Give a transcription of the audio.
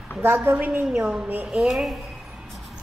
Gagawin ninyo, may air.